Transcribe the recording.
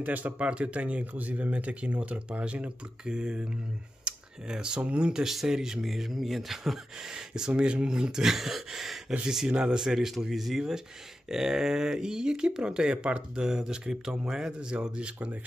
Esta parte eu tenho inclusivamente aqui noutra página, porque são muitas séries mesmo, e então eu sou mesmo muito aficionado a séries televisivas. E aqui, pronto, é a parte das criptomoedas, ela diz quando é que